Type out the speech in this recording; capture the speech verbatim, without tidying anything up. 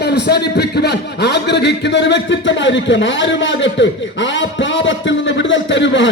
അവസാനിപ്പിക്കുവാൻ ആഗ്രഹിക്കുന്ന ഒരു വ്യക്തിത്വമായിരിക്കാം. ആരുമാകട്ടെ, ആ പാപത്തിൽ നിന്ന് വിടുതൽ തരുവാൻ.